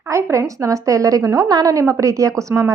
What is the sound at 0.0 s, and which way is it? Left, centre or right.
A woman's voice, right.